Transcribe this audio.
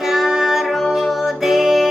Народи.